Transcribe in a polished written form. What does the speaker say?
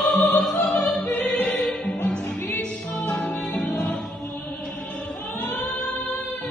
And he showed me the way.